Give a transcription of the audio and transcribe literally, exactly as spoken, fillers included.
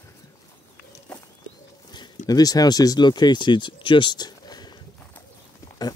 Now this house is located just